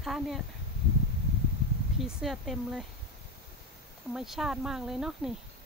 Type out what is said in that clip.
คะเนี่ย ผีเสื้อเต็มเลย ธรรมชาติมากเลยเนาะนี่